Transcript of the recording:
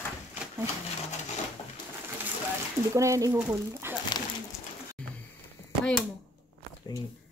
Ay. Hindi ko na yan ihuhul. Ayaw mo. Tingin.